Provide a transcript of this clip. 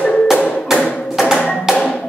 (no speech)